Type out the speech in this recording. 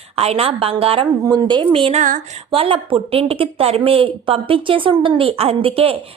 అయినా బంగారం ముందే మీనా వాళ్ళ పుట్టింటికి తరిమి పంపించేసి ఉంటుంది. అందుకే.